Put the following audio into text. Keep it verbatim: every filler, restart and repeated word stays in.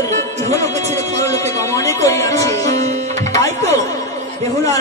ইহলোকে ছেড়ে পরলোকে গমনে করিয়াছে। তাই তো বেহুলার।